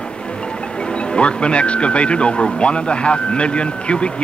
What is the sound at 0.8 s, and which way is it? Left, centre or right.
Speech, left.